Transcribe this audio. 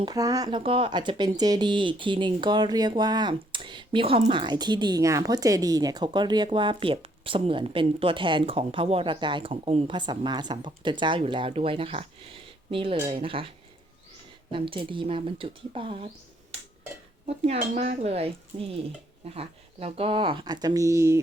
พระแล้วก็อาจจะเป็นเจดีย์อีกทีหนึ่งก็เรียกว่า มีความหมายที่ดีงาม เพราะเจดีย์เนี่ยเขาก็เรียกว่าเปรียบเสมือนเป็นตัวแทนของพระวรกายขององค์พระสัมมาสัมพุทธเจ้าอยู่แล้วด้วยนะคะ นี่เลยนะคะ นำเจดีย์มาบรรจุที่บาตร งดงามมากเลยนี่นะคะแล้วก็อาจจะมี